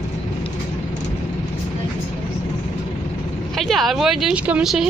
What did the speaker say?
Hi, Dad. Why don't you come and say